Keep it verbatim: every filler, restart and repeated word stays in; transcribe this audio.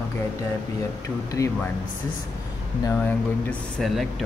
Okay, I type here two three one six. Now I am going to select.